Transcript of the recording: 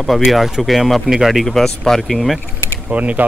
अभी आ चुके हैं हम अपनी गाड़ी के पास पार्किंग में और निकाल।